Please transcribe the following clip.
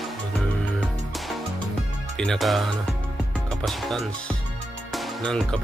Yung pinaka ano, capacitance ng.